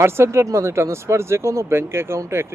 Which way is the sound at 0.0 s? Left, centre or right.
Right.